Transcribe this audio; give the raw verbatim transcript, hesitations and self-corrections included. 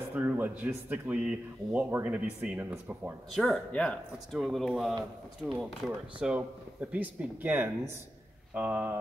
Through logistically what we're gonna be seeing in this performance. Sure, yeah. Let's do a little, uh, let's do a little tour. So the piece begins uh,